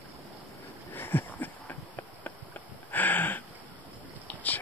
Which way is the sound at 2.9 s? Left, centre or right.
Left.